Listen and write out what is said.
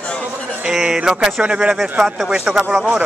E l'occasione per aver fatto questo capolavoro?